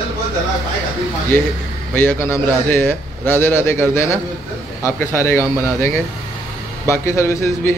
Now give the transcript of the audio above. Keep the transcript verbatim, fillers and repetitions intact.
ये भैया का नाम राधे है, राधे राधे कर देना, आपके सारे काम बना देंगे। बाकी सर्विसेज भी।